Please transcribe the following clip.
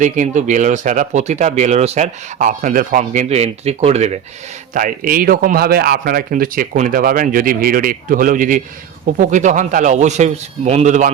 কিন্তু বিএলআরও স্যাররা, প্রতিটা বিএলআরও স্যার আপনাদের ফর্ম কিন্তু এন্ট্রি করে দেবে। তাই এই রকমভাবে আপনারা কিন্তু চেক করে নিতে পারবেন। যদি ভিডিওটি একটু হলেও যদি উপকৃত হন, তাহলে অবশ্যই বন্ধু।